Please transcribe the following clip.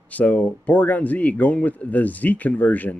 So Porygon Z going with the Z conversion.